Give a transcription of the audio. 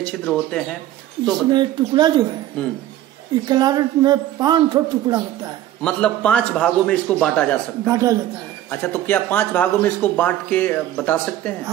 छिद्र होते हैं। तो इसमें टुकड़ा जो है, क्लारनेट में 5 ठो टुकड़ा होता है, मतलब 5 भागों में इसको बांटा जा सकता है। बांटा जाता है। अच्छा, तो क्या 5 भागों में इसको बांट के बता सकते हैं?